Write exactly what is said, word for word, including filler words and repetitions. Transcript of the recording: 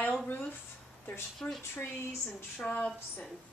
Roof. There's fruit trees and shrubs and